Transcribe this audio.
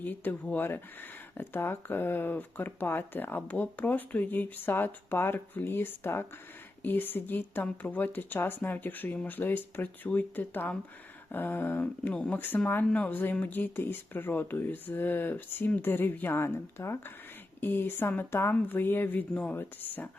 Їдьте в гори, так, в Карпати, або просто йдіть в сад, в парк, в ліс, так, і сидіть там, проводьте час, навіть якщо є можливість, працюйте там, ну, максимально взаємодійте із природою, з всім дерев'яним, так, і саме там ви відновитеся.